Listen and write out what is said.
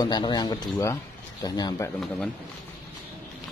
Kontainer yang kedua sudah nyampe, teman-teman.